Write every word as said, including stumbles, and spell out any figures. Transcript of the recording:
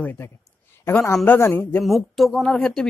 হয়ে থাকে। এখন আমরা জানি যে মুক্ত কণার ক্ষেত্রে।